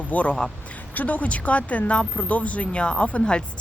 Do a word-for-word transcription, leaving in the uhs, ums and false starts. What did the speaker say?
Ворога. Якщо довго чекати на продовження.